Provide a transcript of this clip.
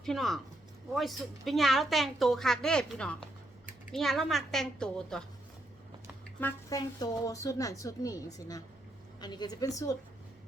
พี่น้อง โอ้ยสุปิญญาเราแต่งตัวคักเด้พี่น้อง ปิญญาเรามักแต่งตัวตัว มักแต่งตัวสุดนั่นสุดนี่จังซี่นะ อันนี้ก็จะเป็นสุด